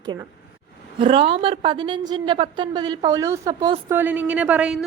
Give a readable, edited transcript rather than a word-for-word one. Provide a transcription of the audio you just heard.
റോമർ 15:19 പൗലോസ് അപ്പോസ്തലൻ ഇങ്ങനെ പറയുന്നു.